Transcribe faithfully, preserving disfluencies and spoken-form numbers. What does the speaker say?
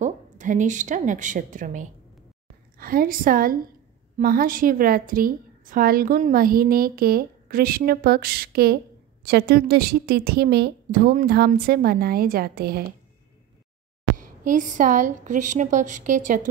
को धनिष्ठा नक्षत्र में। हर साल महाशिवरात्रि फाल्गुन महीने के कृष्ण पक्ष के चतुर्दशी तिथि में धूमधाम से मनाए जाते हैं। इस साल कृष्ण पक्ष के चतुर।